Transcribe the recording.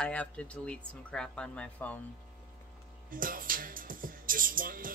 I have to delete some crap on my phone.